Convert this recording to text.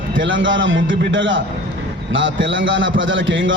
తెలంగాణ ముద్దు బిడ్డగా నా తెలంగాణ ప్రజలకు ఏం